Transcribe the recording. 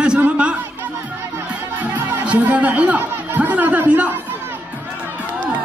什么马？现在在一道，他跟他在比道。